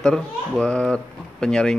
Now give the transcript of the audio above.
Buat penyaring.